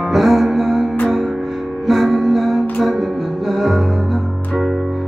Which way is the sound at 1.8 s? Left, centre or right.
Centre.